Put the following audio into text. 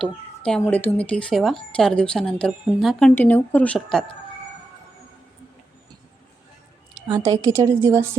त्यामुळे तुम्ही ती सेवा 4 दिवसानंतर पुन्हा कंटिन्यू करू शकतात. आता 41 दिवस.